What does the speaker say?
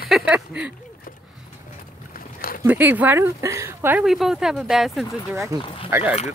Babe, why do we both have a bad sense of direction? I got a good